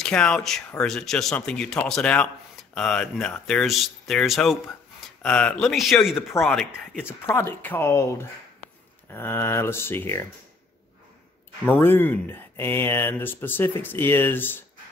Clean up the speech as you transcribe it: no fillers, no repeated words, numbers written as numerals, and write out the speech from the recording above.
Couch, or is it just something you toss it out? No, there's hope. Let me show you the product. It's a product called, let's see here, Marune, and the specifics is